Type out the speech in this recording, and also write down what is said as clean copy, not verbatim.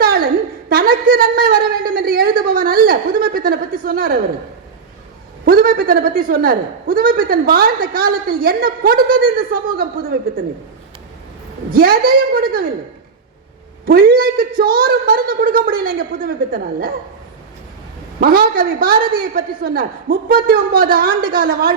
எழுத்தாளன் தனக்கு நன்மை வர வேண்டும் என்று எழுதுபவன் அல்ல. புதுமைப்பித்தனை பத்தி சொன்னார் அவர். புதுமைப்பித்தனை பத்தி சொன்னார். புதுமைப்பித்தன் வாழ்ந்த காலத்தில் என்ன கொடுத்தது இந்த சமூகம்? புதுமைப்பித்தனுக்கு எதையும் கொடுக்கவில்லை. பிள்ளைக்கு சோறு மருந்து கொடுக்க முடியல எங்க புதுமைப்பித்தனால. மகாகவி பாரதியை பற்றி சொன்னார். 39 ஆண்டு கால.